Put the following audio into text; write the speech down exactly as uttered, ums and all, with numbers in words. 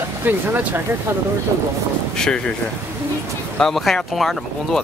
对，你看他全身穿的都是正装。是是是。来，我们看一下同行怎么工作的。